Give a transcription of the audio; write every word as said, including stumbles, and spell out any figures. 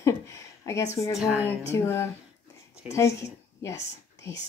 I guess we are going to uh, taste it. Yes, taste.